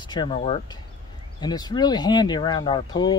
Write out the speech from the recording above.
Trimmer worked, and it's really handy around our pool.